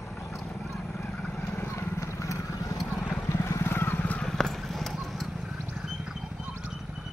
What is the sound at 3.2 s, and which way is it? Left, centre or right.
Vehicle, left.